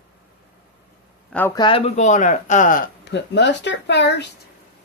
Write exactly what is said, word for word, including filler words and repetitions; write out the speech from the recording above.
Okay, we're gonna uh, put mustard first.